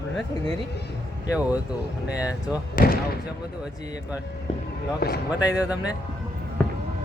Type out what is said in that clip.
નથી કરી કેવું હતું. અને જો આવું છે બધું. હજી એકવાર લોકેશન બતાવી દઉં તમને.